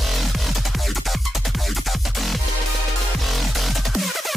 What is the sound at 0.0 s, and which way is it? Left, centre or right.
Music, centre.